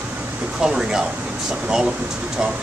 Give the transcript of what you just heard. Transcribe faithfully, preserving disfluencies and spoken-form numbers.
the coloring out and suck it all up into the tub.